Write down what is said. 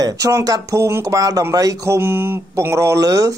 ឆ្លងកាត់ភូមិក្បាលដំរី ឃុំពង្រលើ។